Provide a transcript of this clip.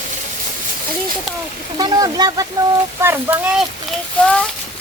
Ano yung totoo? Ano aglabat no karbang eh, sige ko.